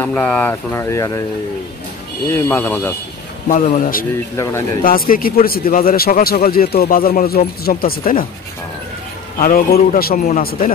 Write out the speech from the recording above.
আমরা এই মাঝে মাঝে আসছি, মাঝে মাঝে আসি। তো আজকে কি পরিস্থিতি বাজারে? সকাল সকাল যেহেতু বাজার মানে জমতাছে, তাই না? আরো গরু ওঠার সম্ভাবনা আছে, তাই না?